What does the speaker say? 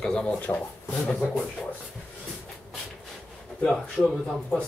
Замолчала. Закончилась. Так, что мы там?